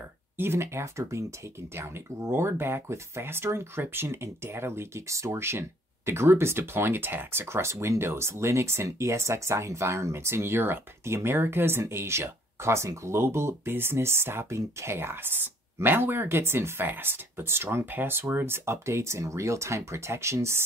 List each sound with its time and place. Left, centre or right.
0.4 s speech: right